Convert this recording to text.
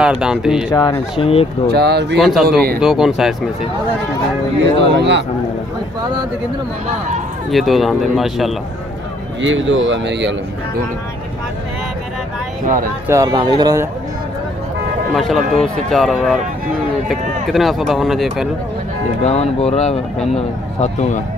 चार दांत है ये। चार हैं, छः, एक, दो। चार भी। कौन सा दो? दो कौन सा है इसमें से? ये दो होगा। ये दो दांत है माशाल्लाह। ये भी दो होगा मेरे ख्याल में, दोनों चार है। चार दांत। इधर आ जा। माशाल्लाह, 2 से 4 हज़ार। कितने का सौदा होना चाहिए फाइनल? ये 52 बोल रहा है, फाइनल सातों का।